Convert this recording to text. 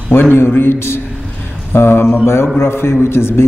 When you read my biography, which is being